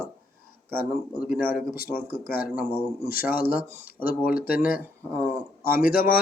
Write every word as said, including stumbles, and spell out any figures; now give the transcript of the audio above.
കാരണം അത് പിന്നെ ആരോഗ്യ പ്രശ്നങ്ങൾക്ക് കാരണമാകും ഇൻഷാ അല്ലാ. അതുപോലെ തന്നെ അമിതമായ.